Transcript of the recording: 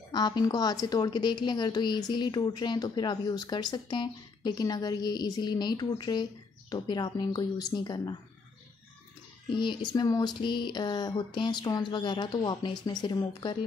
आप इनको हाथ से तोड़ के देख लें, अगर तो ये इजीली टूट रहे हैं तो फिर आप यूज़ कर सकते हैं, लेकिन अगर ये इजीली नहीं टूट रहे तो फिर आपने इनको यूज़ नहीं करना। ये इसमें मोस्टली होते हैं स्टोन्स वगैरह, तो वो आपने इसमें से रिमूव कर।